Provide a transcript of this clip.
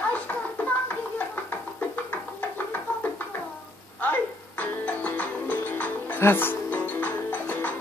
Aşkım tam geliyorum. Ay. That's.